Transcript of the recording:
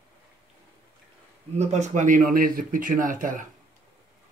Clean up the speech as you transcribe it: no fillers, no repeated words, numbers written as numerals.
Na Pasqualino, nézzük, mit csináltál.